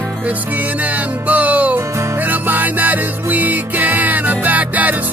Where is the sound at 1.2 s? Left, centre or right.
Right.